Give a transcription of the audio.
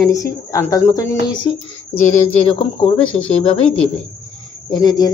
নিয়েছি, আন্দাজ মতনই নিয়েছি, যে যেরকম করবে সে সেইভাবেই দেবে। এনে দিয়ে।